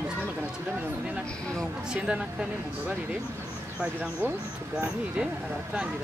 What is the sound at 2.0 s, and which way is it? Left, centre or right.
Speech, centre.